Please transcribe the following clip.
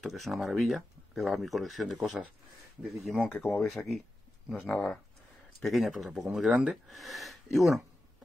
Esto que es una maravilla, que va a mi colección de cosas de Digimon, que como veis aquí no es nada pequeña, pero tampoco muy grande. Y bueno,